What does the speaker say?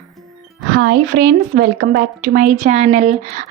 Hi friends, welcome back to my channel.